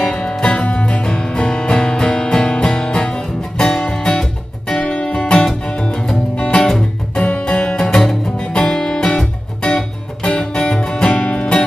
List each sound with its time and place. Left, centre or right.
0.1 s music: left
7.7 s music: centre